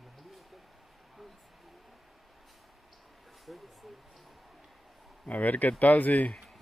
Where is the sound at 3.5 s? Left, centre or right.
Centre.